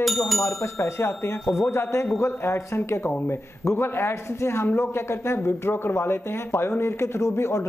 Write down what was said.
जो हमारे पास पैसे आते हैं और वो जाते हैं गूगल एडसेंस के अकाउंट में। गूगल एडसेंस से हम लोग क्या करते हैं, विड्रॉ करवा लेते हैं पायोनीर के थ्रू भी और।